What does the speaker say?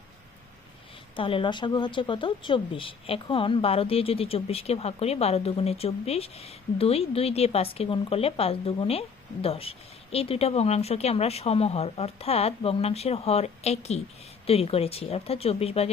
তাহলে লসাগু হচ্ছে কত? 24। এখন 12 দিয়ে যদি 24কে ভাগ করি, 12 দুগুণে 24, 2, 2 দিয়ে 5কে গুণ করলে 5 দুগুণে 10। এই দুইটা ভগ্নাংশকে আমরা সমহর, অর্থাৎ ভগ্নাংশের হর একই তৈরি করেছি, অর্থাৎ 24 ভাগের।